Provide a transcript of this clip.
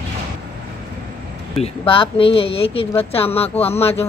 बाप नहीं है, एक ही बच्चा अम्मा को, अम्मा जो।